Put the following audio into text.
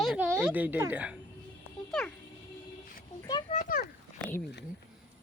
এইটা এইটা এইটা। এটা। এটা। এই।